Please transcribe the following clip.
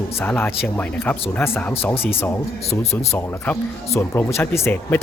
ศาลาเชียงใหม่นะครับ 053 242 002 นะครับ ส่วนโปรโมชั่นพิเศษไม่